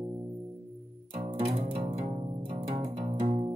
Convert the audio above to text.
(no speech)